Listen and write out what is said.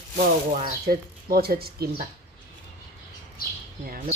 无外切无切一斤吧。